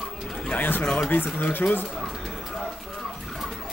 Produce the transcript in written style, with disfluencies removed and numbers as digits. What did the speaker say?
Il a rien sur la relevée, il s'attendait à autre chose.